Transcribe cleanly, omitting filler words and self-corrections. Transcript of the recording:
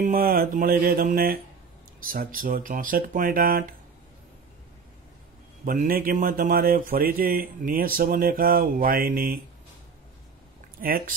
કિંમત મળી ગઈ તમને 764.8. બંને કિંમત તમારે ફરીથી નિયત સંબંધ રેખા વાયની એક્સ.